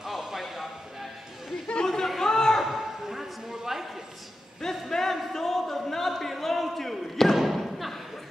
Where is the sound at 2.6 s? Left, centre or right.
Centre.